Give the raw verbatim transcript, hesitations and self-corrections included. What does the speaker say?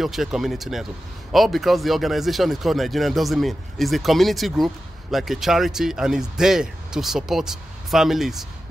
Yorkshire Community Network. All because the organization is called Nigerian doesn't mean it's a community group, like a charity, and it's there to support families.